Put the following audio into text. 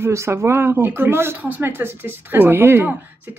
Veux savoir. Et comment le transmettre, ça c'était très important.